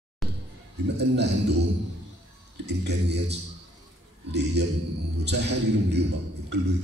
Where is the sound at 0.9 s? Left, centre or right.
Right.